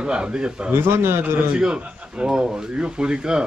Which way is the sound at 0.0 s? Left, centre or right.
Right.